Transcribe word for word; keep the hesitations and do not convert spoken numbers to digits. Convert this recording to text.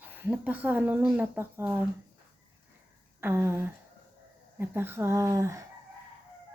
Napaka ano no, napaka ah, napaka.